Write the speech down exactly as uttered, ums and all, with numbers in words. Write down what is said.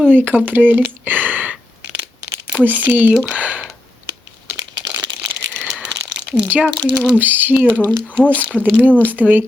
Ой, яка прелість. Посію. Дякую вам щиро, Господи, милостивий.